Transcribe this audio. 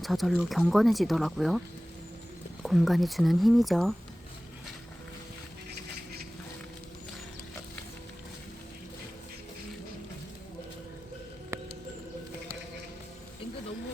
저절로 경건해지더라고요. 공간이 주는 힘이죠.